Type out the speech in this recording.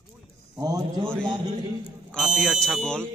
और जोरदार ही काफी अच्छा गोल।